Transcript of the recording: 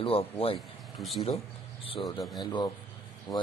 Of y to 0. So the value of y.